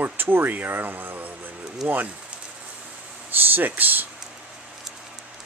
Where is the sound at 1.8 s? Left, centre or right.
Right.